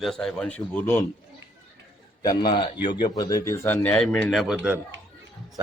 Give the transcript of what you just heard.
साहेबांशी बोलून त्यांना योग्य पद्धतीचा न्याय मिळण्याबद्दल.